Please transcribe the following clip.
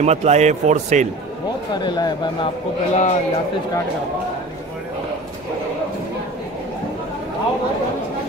कीमत लाए for sale? बहुत सारे लाए भाई, मैं आपको पहला यहाँ से स्टार्ट करता हूँ।